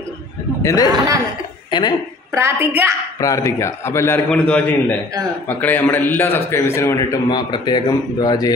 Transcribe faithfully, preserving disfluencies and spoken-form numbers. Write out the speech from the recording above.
എന്ത് എങ്ങനെ? പ്രാർത്ഥിക്കുക. പ്രാർത്ഥിക്കുക. അപ്പൊ എല്ലാവർക്കും വേണ്ടി ദുആ ചെയ്യണില്ലേ മക്കളെ? നമ്മുടെ എല്ലാ സബ്സ്ക്രൈബേഴ്സിനും വേണ്ടിയിട്ട് ഉമ്മ പ്രത്യേകം ദുആ.